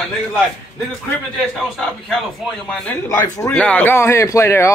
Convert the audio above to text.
Nigga, like, nigga, crippin' just don't stop in California, my nigga. Like, for real. Nah, go ahead and play that.